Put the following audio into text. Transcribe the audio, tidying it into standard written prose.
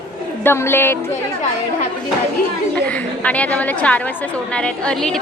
दमलेत. Very tired. Happy Diwali. आणि आता मला 4 वाजता सोडणार आहेत. अर्ली.